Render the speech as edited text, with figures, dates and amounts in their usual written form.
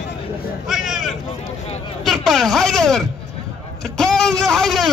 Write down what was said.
Haydayver. Turibman, haydayver. Qo'lni haydayver.